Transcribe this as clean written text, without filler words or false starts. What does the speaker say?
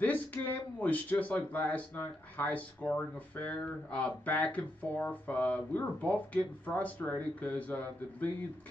This game was just like last night, high scoring affair, back and forth. We were both getting frustrated because the lead